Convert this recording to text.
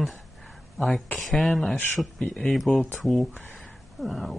I should be able to.